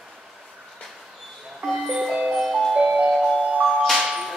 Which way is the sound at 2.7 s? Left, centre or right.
Centre.